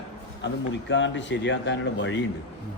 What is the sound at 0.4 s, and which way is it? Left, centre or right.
Speech, left.